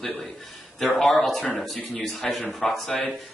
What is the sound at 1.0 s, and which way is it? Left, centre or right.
Speech, centre.